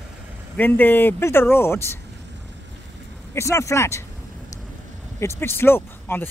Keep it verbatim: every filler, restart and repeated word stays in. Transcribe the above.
When they build the roads, it's not flat. It's a bit slope on the